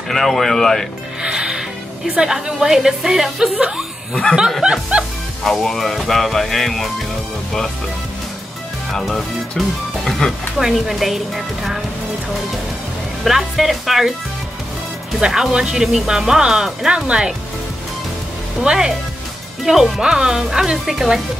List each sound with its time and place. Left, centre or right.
0.1 s speech: centre
1.2 s music: centre
2.1 s speech: centre
5.4 s speech: centre
9.0 s speech: centre
10.6 s speech: centre
13.2 s speech: centre
15.1 s speech: centre
18.6 s speech: centre